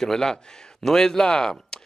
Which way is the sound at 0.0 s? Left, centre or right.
Centre.